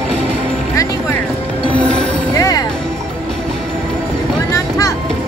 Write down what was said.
Anywhere. Yeah. You're going on top.